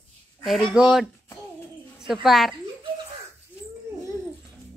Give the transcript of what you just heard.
Very good, super.